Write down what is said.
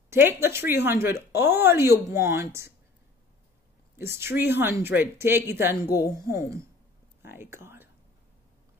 Take the 300. All you want is 300. Take it and go home. My God.